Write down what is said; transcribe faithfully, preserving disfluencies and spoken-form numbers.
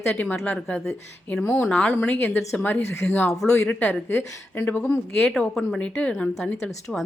Thirty மாதிரிலாம் இருக்காது. என்னமோ நாலு மணிக்கு எந்திரிச்ச மாதிரி இருக்குங்க, அவ்வளோ இருட்டாக இருக்குது. ரெண்டு பக்கமும் கேட்டை ஓப்பன் பண்ணிவிட்டு நான் தண்ணி தெளிச்சிட்டு.